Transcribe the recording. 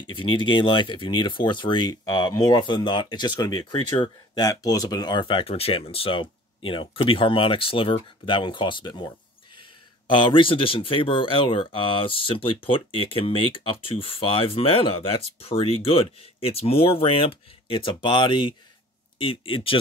If you need to gain life, if you need a 4/3, more often than not, it's just going to be a creature that blows up an artifact or enchantment. So, you know, could be Harmonic Sliver, but that one costs a bit more. Recent addition, Faeburrow Elder. Simply put, it can make up to 5 mana. That's pretty good. It's more ramp. It's a body.